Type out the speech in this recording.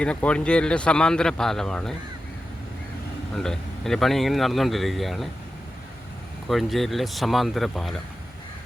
പിന്നെ കോഴഞ്ചേരിയിലെ സമാന്തര പാലമാണ്. ഉണ്ട്, അതിന്റെ പണി ഇങ്ങനെ നടന്നുകൊണ്ടിരിക്കുകയാണ്. കോഴഞ്ചേരിയിലെ സമാന്തര പാലം.